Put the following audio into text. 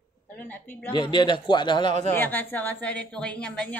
Kalau nak pergi belah Dia dah kuat dah lah rasa. Dia rasa-rasa dia tu ringan banyak.